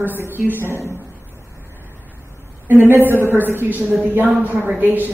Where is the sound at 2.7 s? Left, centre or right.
Right.